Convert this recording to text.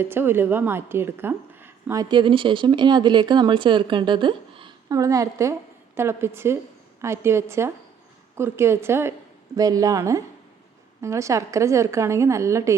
വെച്ച ഉലുവ മാറ്റിയെടുക്കാം. മാറ്റിയതിന് ശേഷം ഇനി അതിലേക്ക് നമ്മൾ ചേർക്കേണ്ടത് നമ്മൾ നേരത്തെ തിളപ്പിച്ച് ആറ്റി വെച്ച കുറുക്കി വെച്ച വെല്ലമാണ്. നിങ്ങൾ ശർക്കര ചേർക്കുകയാണെങ്കിൽ നല്ല.